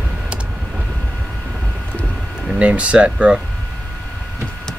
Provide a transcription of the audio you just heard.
Your name's set, bro.